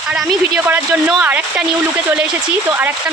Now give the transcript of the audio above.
আর আমি ভিডিও করার জন্য আর একটা নিউ লুকে চলে এসেছি। তো আর একটা।